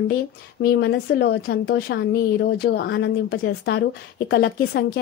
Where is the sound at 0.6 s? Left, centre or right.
Left.